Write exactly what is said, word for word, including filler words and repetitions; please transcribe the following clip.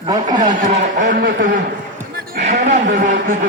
দক্ষিণাঞ্চলের অন্যতম সুনামধন্য।